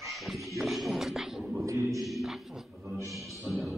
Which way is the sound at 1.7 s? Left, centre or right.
Right.